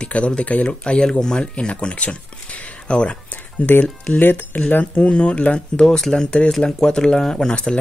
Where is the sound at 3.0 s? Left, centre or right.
Left.